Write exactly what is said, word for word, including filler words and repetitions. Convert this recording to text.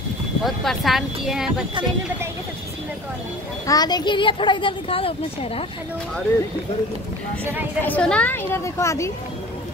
बहुत परेशान किए हैं बच्चे। कमेंट में बताइए सबसे सुंदर कौन है। हाँ देखिए रिया, थोड़ा इधर दिखा दो अपना चेहरा। हेलो सोना, इधर देखो आदि।